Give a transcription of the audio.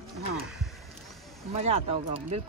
हाँ, मजा आता होगा बिल्कुल।